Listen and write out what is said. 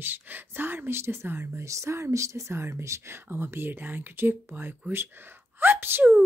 Sarmış da sarmış, sarmış da sarmış. Ama birden küçük baykuş hapşu!